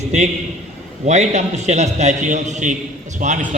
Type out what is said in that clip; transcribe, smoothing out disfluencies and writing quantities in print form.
White Amrit Shila statue of Sri Swami.